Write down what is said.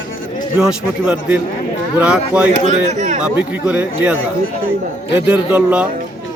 বৃহস্পতিবার দিন ঘোড়া ক্রয় করে বা বিক্রি করে নিয়ে যায়। এদের জন্য।